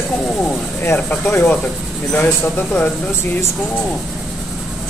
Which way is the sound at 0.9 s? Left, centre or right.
Centre.